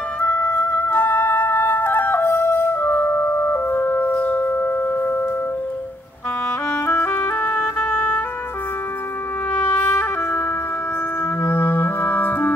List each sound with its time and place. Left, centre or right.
0.2 s music: left
4.2 s a sound: left
6.9 s music: left
9.6 s music: left
9.8 s music: left
11.5 s clarinet: left